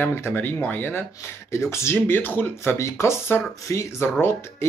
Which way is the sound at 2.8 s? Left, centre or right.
Left.